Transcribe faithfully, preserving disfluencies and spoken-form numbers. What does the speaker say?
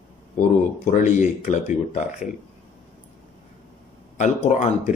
ஒரு புரளியை கிளப்பிவிட்டார்கள். அல் குர்ஆன்.